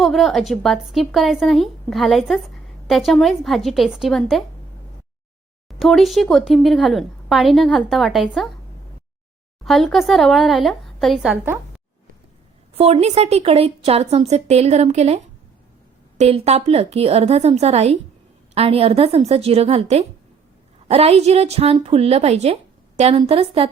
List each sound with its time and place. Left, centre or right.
0.0 s speech: centre
5.6 s speech: centre
9.6 s speech: centre
12.7 s a woman's voice: right